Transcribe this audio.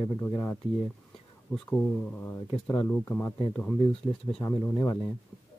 Payment वगैरह आती है उसको किस तरह लोग कमाते हैं, तो हम भी उस लिस्ट में शामिल होने वाले हैं।